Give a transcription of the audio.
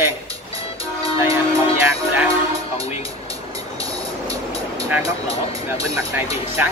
Đen. Đây là màu da của đá còn nguyên, hai góc lỗ. Và bên mặt này thì sáng.